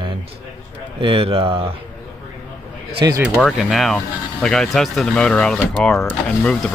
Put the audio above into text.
And it seems to be working now. Like, I tested the motor out of the car and moved the